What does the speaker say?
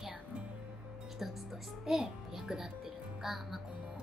ケアの一つとして役立ってるのが、この。